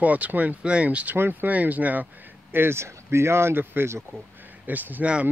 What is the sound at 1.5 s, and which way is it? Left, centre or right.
Speech, right.